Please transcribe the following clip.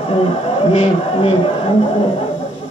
Nê, nê, nê.